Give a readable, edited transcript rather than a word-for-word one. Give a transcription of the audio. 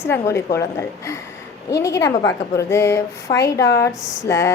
ரங்கோலி கோலங்கள். இன்றைக்கி நம்ம பார்க்க போகிறது 5 டாட்ஸில்.